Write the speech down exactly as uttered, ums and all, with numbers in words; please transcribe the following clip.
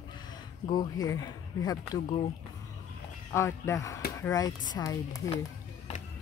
Go here. We have to go out the right side here.